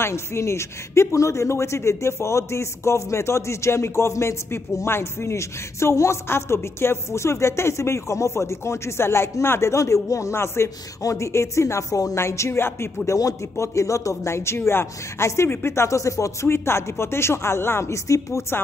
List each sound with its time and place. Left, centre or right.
0.0 s speech: left
11.0 s speech: left
16.4 s speech: left